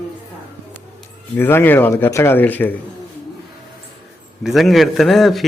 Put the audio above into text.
నిజంగా ఏడవాలి, గట్ల కాదు ఏడ్చేది. నిజంగా ఏడితేనే.